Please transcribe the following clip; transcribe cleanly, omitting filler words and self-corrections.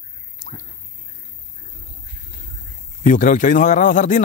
Yo creo que hoy nos ha agarrado sardina.